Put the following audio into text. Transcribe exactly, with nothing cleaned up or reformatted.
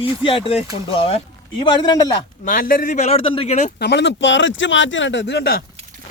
Easy ആയിട്ട് ദേ കൊണ്ടുപോവാ. ഈ വഴുതനുണ്ടല്ല, നല്ല രീതിയിൽ വിളവെടുത്തോണ്ടിരിക്കുകയാണ്. നമ്മളിന്ന് പറിച്ച് മാറ്റിയാട്ടോ. ഇത് കണ്ടാ.